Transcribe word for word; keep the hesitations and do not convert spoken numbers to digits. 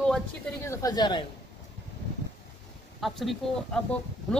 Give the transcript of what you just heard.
तो अच्छी तरीके से फंस जा रहा है। आप सभी को अब।